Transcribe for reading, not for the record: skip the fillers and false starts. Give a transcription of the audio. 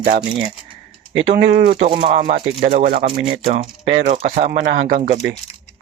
Dami niya. Itong niluluto ko mga kamatik, dalawa lang kami nito. Pero kasama na hanggang gabi.